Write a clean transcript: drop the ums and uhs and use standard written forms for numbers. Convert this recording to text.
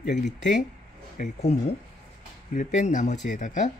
여기 밑에 여기 고무 이를 뺀 나머지에다가.